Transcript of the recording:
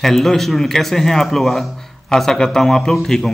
Hello student, कैसे हैं आप लोग? आशा करता हूं आप लोग ठीक होंगे।